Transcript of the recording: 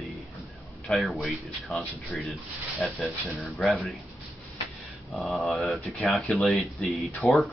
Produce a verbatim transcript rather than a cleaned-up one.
The entire weight is concentrated at that center of gravity. Uh, to calculate the torque